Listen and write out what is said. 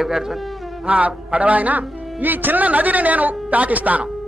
ఆ పడవ ఆయన, ఈ చిన్న నదిని నేను దాటిస్తాను.